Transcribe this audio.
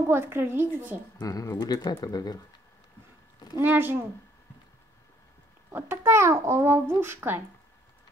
Могу открыть, видите? Угу, вылетай тогда вверх. Ну, я же. Вот такая ловушка.